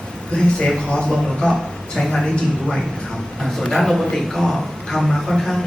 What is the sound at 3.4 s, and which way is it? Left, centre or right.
A man's voice, centre.